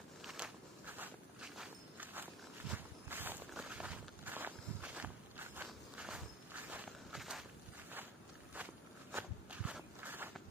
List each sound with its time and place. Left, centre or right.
0.2 s walk: centre
8.6 s walk: centre